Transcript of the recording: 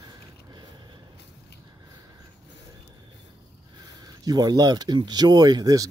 You are loved. Enjoy this